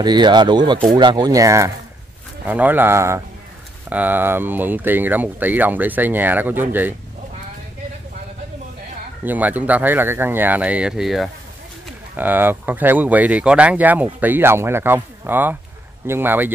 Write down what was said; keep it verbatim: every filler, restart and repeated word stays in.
Thì đuổi bà cụ ra khỏi nhà, nói là à, mượn tiền đã một tỷ đồng để xây nhà đó cô chú anh chị. Nhưng mà chúng ta thấy là cái căn nhà này thì à, theo quý vị thì có đáng giá một tỷ đồng hay là không đó. Nhưng mà bây giờ.